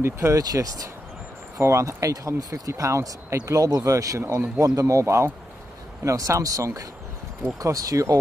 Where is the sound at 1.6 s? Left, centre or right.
Right.